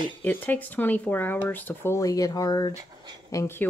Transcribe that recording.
It takes 24 hours to fully get hard and cure.